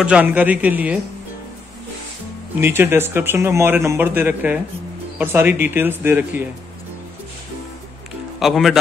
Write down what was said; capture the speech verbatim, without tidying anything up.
और जानकारी के लिए नीचे डिस्क्रिप्शन में हमारे नंबर दे रखे हैं और सारी डिटेल्स दे रखी है। आप हमें।